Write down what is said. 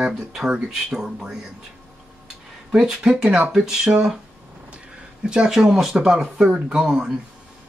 The Target store brand. But it's picking up. It's actually almost about a third gone.